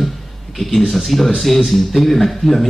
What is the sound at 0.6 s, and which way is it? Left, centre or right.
Speech, centre.